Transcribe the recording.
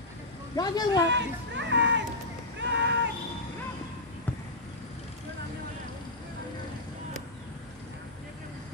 क्या खेल रहा है?